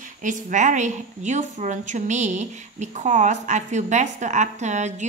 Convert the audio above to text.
It's very useful to me because I feel better after.